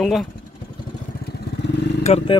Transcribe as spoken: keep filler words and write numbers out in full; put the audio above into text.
करते हैं।